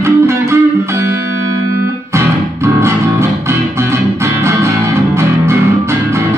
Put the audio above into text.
(no speech)